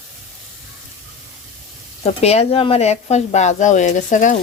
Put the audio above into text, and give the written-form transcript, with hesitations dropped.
তো পেঁয়াজও আমার এক পাশ ভাজা হয়ে গেছে গা।